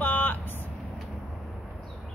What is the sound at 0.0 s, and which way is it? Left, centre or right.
Vehicle, left.